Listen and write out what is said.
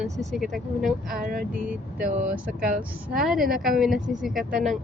Nasisikatan kami ng araw dito. Sa kalsada na kami nasisikatan ng